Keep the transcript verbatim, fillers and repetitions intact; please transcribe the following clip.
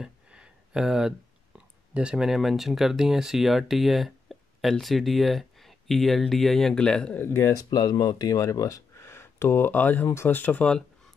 जैसे मैंने मेंशन कर दी हैं, C R T है, L C D है, E L D है या गैस प्लाज्मा होती है हमारे पास। तो आज हम first of all.